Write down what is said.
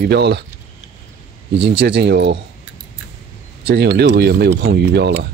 鱼标了，已经接近有6个月没有碰鱼标了。